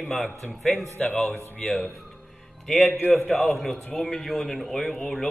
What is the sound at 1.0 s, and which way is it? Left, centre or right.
Speech, centre.